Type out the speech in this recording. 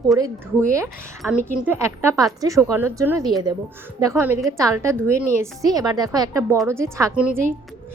করে ধুয়ে আমি কিন্তু একটা পাত্রে শুকানোর জন্য দিয়ে দেবো। দেখো আমি এদিকে চালটা ধুয়ে নিয়ে এসেছি। এবার দেখো একটা বড় যে ছাঁকনি যেই